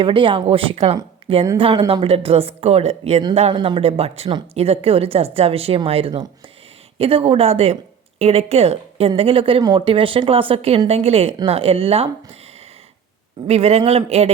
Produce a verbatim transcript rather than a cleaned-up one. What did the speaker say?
എവിടെ ആഘോഷിക്കണം, എന്താണ് നമ്മുടെ ഡ്രസ് കോഡ്, എന്താണ് നമ്മുടെ ഭക്ഷണം, ഇതൊക്കെ ഒരു ചർച്ചാ വിഷയമായിരുന്നു. ഇതുകൂടാതെ ഇടയ്ക്ക് എന്തെങ്കിലുമൊക്കെ ഒരു മോട്ടിവേഷൻ ക്ലാസ്സൊക്കെ ഉണ്ടെങ്കിൽ എല്ലാ വിവരങ്ങളും.